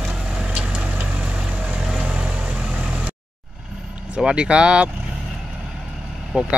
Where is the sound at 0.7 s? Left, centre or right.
Right.